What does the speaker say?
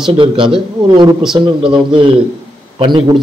இருக்காது, ஒரு 1%ன்றதை வந்து பண்ணி கொடுத்து.